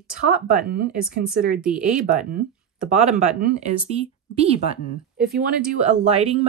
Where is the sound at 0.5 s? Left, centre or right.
Right.